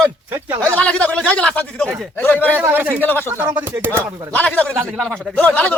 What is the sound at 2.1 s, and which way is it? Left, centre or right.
Speech, left.